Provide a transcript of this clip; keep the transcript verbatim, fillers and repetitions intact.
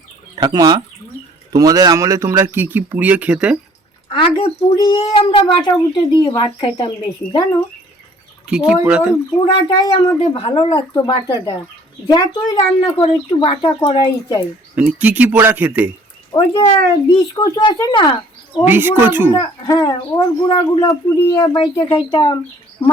ঠাকুমা, তোমাদের আমলে তোমরা কি কি পুড়িয়ে খেতে? আগে পুড়িয়ে আমরা বাটা বুটে দিয়ে ভাত খাইতাম বেশি, জানো? কি কি পোড়াতে? ওই- ওই পোড়াটাই আমাদের ভালো লাগতো, বাটাটা। যতই রান্না করে একটু বাটা করাই চাই। মানে কি কি পোড়া খেতে? ওই যে বিষ কচু আছে না, ওর বিষ কচু? গুঁড়াগুলা- হ্যাঁ, ওর গুঁড়াগুলো পুড়িয়ে বাইটে খাইতাম।